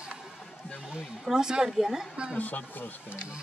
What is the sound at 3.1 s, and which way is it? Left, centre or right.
Speech, right.